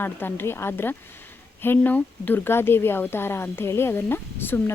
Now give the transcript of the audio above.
ಮಾಡ್ತಾನೆ ರೀ. ಆದ್ರೆ ಹೆಣ್ಣು ದುರ್ಗಾದೇವಿ ಅವತಾರ ಅಂಥೇಳಿ ಅದನ್ನು ಸುಮ್ಮನೆ.